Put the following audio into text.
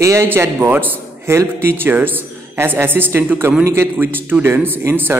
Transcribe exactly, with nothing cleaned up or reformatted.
A I chatbots help teachers as assistant to communicate with students in.